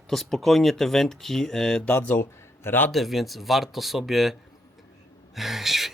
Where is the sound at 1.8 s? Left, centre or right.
Left.